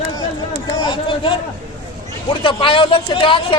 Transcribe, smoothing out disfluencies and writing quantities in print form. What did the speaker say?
पुढच्या पायावर लक्ष द्या.